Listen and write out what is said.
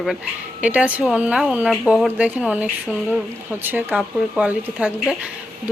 এটা আছে ওড়না, ওড়নার বহর দেখেন অনেক সুন্দর হচ্ছে, কাপড়ের কোয়ালিটি থাকবে।